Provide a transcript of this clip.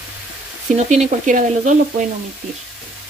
Si no tienen cualquiera de los dos, lo pueden omitir.